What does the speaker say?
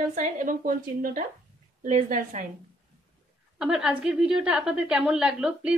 Sign এবং কোন চিহ্নটা less than sign. আমার আজকের ভিডিওটা আপনাদের কেমন লাগলো প্লিজ।